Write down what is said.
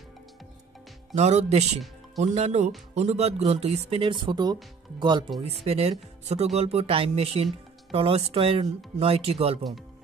নরোদ্দেশী। অন্যান্য অনুবাদ গ্রন্থ স্পেনের ছোট গল্প, স্পেনের ছোট গল্প, টাইম মেশিন, টলস্টয়ের 9টি গল্প।